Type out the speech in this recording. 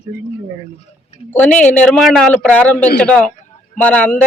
కొని నిర్మాణాలు ప్రారంభించడం మన అందరి.